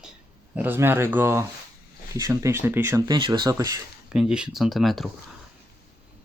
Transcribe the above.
Rozmiary go 55 na 55, wysokość 50 cm.